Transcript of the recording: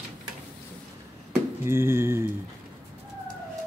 Ih.